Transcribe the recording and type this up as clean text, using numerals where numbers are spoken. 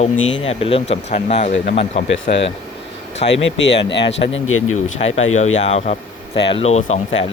ตรงนี้เนี่ยเป็นเรื่องสำคัญมากเลยน้ำมันคอมเพรสเซอร์ ใครไม่เปลี่ยนแอร์ชั้นยังเย็นอยู่ใช้ไปยาวๆครับแสนโล200,000